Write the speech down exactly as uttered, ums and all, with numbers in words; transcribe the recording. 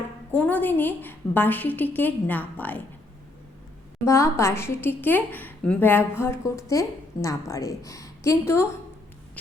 কোনো দিনই বাঁশিটিকে না পায় বা বাঁশিটিকে ব্যবহার করতে না পারে। কিন্তু।